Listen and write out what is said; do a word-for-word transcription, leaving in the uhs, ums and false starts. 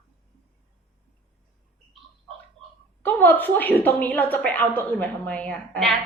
ก็ verb ช่วยอยู่ตรงนี้เราจะไปเอาตัวอื่นมาทำไมอ่ะอ่ะ